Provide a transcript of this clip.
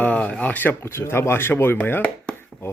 Ahşap kutu. Tam ahşap oymaya.